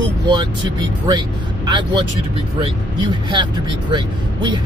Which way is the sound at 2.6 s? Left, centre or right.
Centre.